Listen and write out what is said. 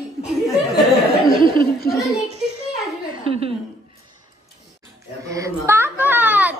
পাপা।